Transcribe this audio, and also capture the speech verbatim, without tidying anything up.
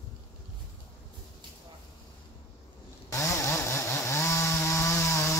(no speech)